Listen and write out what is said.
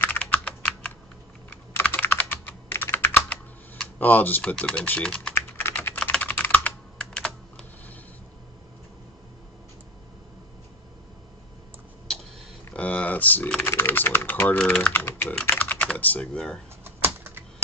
Oh, I'll just put Da Vinci. Let's see, Rosalind Carter. We'll put Betzig there.